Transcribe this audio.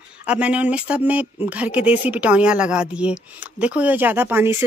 अब मैंने उनमें सब में घर के देसी पिटोनिया लगा दिए। देखो ये ज़्यादा पानी से